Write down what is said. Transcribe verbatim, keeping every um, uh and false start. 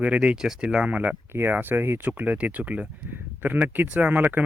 वगैरे द्यायचे असतील आम्हाला की असं हे चुकलं, ते चुकलं, तर नक्कीच आम्हाला कमेंट.